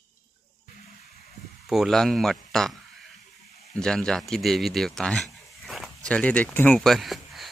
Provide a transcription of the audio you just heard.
Polling मट्टा जनजाति देवी देवताएं। चलिए देखते हैं ऊपर।